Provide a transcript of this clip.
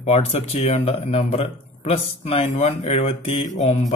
WhatsApp ചെയ്യേണ്ട number +91 79.